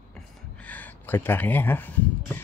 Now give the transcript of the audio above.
Préparé, hein.